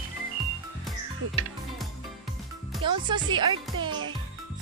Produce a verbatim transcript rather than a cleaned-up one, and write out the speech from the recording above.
Yung sa C R te.